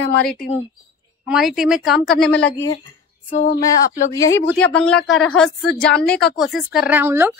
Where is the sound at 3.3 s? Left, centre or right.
Left.